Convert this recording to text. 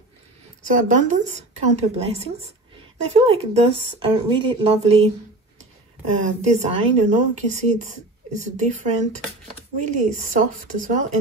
So abundance, count your blessings. And I feel like it does a really lovely design, you know, you can see it's different, really soft as well.